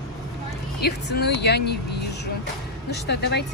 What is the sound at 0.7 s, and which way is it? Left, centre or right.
Speech, left.